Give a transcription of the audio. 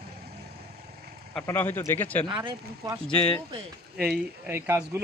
আপনারা হয়তো দেখেছেন যে এই কাজগুলো।